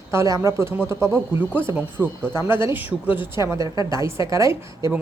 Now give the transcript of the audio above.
তাহলে আমরা প্রথমত পাবো গ্লুকোজ এবং ফ্রুক্টোজ। আমরা জানি সুক্রোজ হচ্ছে আমাদের একটা ডাইস্যাকারাইড এবং